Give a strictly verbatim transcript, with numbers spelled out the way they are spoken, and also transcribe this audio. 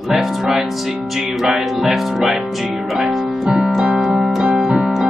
Left, right, C, G, right, left, right, G, right.